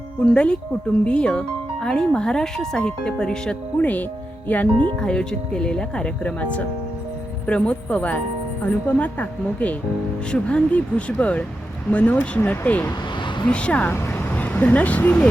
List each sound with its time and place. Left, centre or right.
0.3 s a woman's voice: left
3.8 s speech: left
4.9 s a woman's voice: centre; by 12.9 s left
13.5 s a woman's voice: left
14.1 s vehicle: left